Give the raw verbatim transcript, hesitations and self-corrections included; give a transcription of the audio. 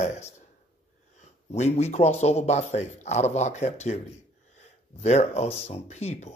When we cross over by faith out of our captivity, there are some people.